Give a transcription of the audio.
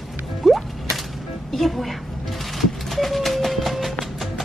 이게 뭐야?